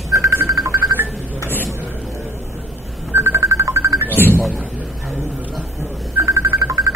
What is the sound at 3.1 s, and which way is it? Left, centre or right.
Music, right.